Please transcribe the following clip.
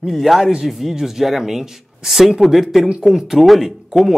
milhares de vídeos diariamente, sem poder ter um controle, como